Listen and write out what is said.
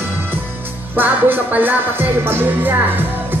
Baboy ka pala, pati yung pamilya.